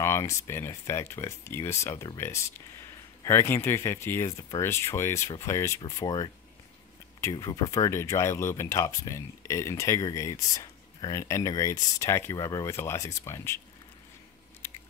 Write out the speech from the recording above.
Strong spin effect with use of the wrist. Hurricane 350 is the first choice for players who prefer to drive loop and topspin. It integrates tacky rubber with elastic sponge.